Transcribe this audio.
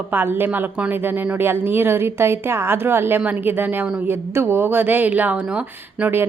ಪಾಪ ಅಲ್ಲೇ ಮಲ್ಕೊಂಡಿದ್ದಾನೆ ನೋಡಿ. ಅಲ್ಲಿ ನೀರು ಹರಿತೈತೆ, ಆದರೂ ಅಲ್ಲೇ ಮಲಗಿದ್ದಾನೆ ಅವನು, ಎದ್ದು ಹೋಗೋದೇ ಇಲ್ಲ ಅವನು ನೋಡಿ.